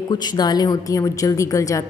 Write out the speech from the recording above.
कुछ दालें होती हैं वो जल्दी गल जाती।